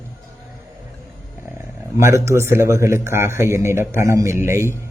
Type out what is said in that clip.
மருத்துவ செலவுகளுக்காக என்னிடம் பணம் இல்லை.